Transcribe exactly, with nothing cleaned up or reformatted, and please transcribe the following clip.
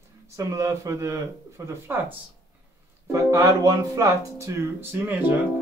Similar for the, for the flats. If I add one flat to C major,